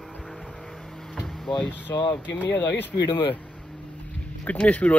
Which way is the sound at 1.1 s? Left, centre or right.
Centre.